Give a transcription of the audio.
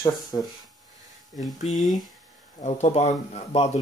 شفر ال P أو طبعا بعض.